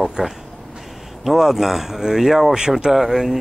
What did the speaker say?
Ну ладно, я, в общем-то,